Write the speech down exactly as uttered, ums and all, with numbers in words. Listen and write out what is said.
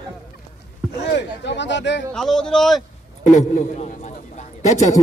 Alo đi thôi. Các trợ thủ.